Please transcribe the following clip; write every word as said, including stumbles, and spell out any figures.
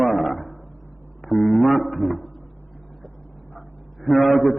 ว่า ธรรมะ เราจะ